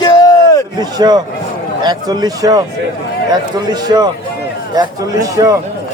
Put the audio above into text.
4100, 4100, 4100, 4100।